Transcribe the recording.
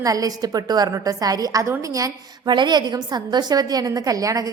നല്ല ഇഷ്ടപ്പെട്ടു പറഞ്ഞു കേട്ടോ സാരി. അതുകൊണ്ട് ഞാൻ വളരെയധികം സന്തോഷവതിയാണെന്ന് കല്യാണമൊക്കെ.